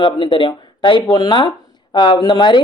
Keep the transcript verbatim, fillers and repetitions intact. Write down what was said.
அப்படின்னு தெரியும். டைப் ஒன்னா இந்த மாதிரி.